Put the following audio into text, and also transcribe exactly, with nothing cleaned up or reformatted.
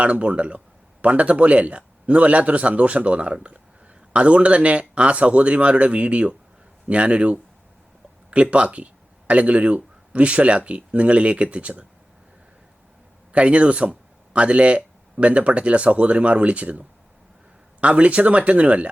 കാണുമ്പോൾ ഉണ്ടല്ലോ, പണ്ടത്തെ പോലെയല്ല, ഇന്ന് വല്ലാത്തൊരു സന്തോഷം തോന്നാറുണ്ട്. അതുകൊണ്ട് തന്നെ ആ സഹോദരിമാരുടെ വീഡിയോ ഞാനൊരു ക്ലിപ്പാക്കി അല്ലെങ്കിൽ ഒരു വിഷ്വലാക്കി നിങ്ങളിലേക്ക് എത്തിച്ചത്. കഴിഞ്ഞ ദിവസം അതിലെ ബന്ധപ്പെട്ട ചില സഹോദരിമാർ വിളിച്ചിരുന്നു. ആ വിളിച്ചത് മറ്റൊന്നിനുമല്ല.